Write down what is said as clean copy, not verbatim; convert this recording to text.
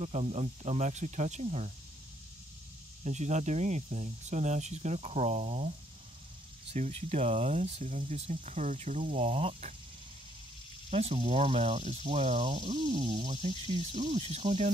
Look, I'm actually touching her, and she's not doing anything. So now she's going to crawl. See what she does. See if I can just encourage her to walk. Nice and warm out as well. Ooh, I think she's going down.